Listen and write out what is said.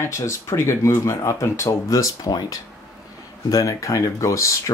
Branch has pretty good movement up until this point. Then it kind of goes straight.